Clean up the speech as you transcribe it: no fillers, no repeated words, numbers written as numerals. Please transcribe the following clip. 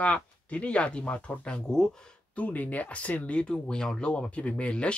ကဒီနေ့ရာသီမှာ Tottenham ကိုသူ့အနေနဲ့အဆင့်လေးတွင်ဝင်အောင်လုပ်ရမှာဖြစ်ပေမဲ့လက်